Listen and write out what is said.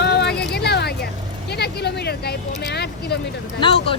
વાગ્યા, કેટલા વાગ્યા? કેટલા કિલોમીટર કાપ્યો? અમે 8 કિલોમીટર. 9.